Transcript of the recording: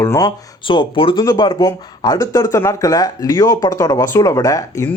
சொல்லணும். ஸோ பொறுத்து பார்ப்போம். அடுத்தடுத்த நாட்களை லியோ படத்தோட வசூலை விட இந்த